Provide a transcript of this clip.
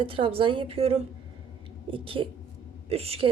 Trabzan yapıyorum. 2 3 kere.